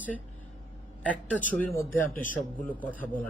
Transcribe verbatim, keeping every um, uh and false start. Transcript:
একটা ছবির মধ্যে আপনি সবগুলো কথা বলা।